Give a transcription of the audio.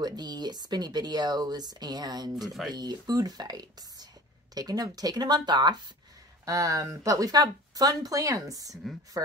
The spinny videos and the food fights. Taking a month off. But we've got fun plans.